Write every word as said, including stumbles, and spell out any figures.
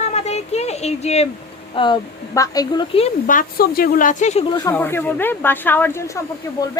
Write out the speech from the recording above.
আমাদেরকে এই যে আহ, বা এগুলো কি বাথ সোপ যেগুলো আছে সেগুলো সম্পর্কে বলবে বা শাওয়ার জেল সম্পর্কে বলবে।